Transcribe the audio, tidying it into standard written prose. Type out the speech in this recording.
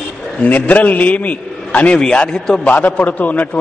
నిద్రలేమి అనే వ్యాధితో బాధపడుతూ ఉన్నటువంటి.